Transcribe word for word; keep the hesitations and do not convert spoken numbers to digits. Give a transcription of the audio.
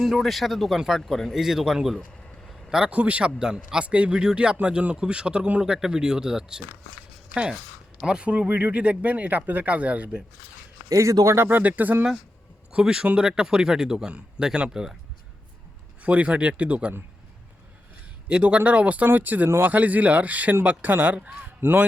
রোডের সাথে দোকানপাট করেন, এই যে দোকানগুলো, তারা খুবই সাবধান। আজকে এই ভিডিওটি আপনার জন্য খুবই সতর্কমূলক একটা ভিডিও হতে যাচ্ছে। হ্যাঁ, আমার পুরো ভিডিওটি দেখবেন, এটা আপনাদের কাজে আসবে। এই যে দোকানটা আপনারা দেখতেছেন না, খুবই সুন্দর একটা পরিপাটি দোকান। দেখেন আপনারা, পরিপাটি একটি দোকান। এই দোকানটার অবস্থান হচ্ছে যে নোয়াখালী জেলার সেনবাগ থানার নয়।